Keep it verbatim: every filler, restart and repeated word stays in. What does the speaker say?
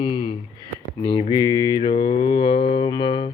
নিবিড়।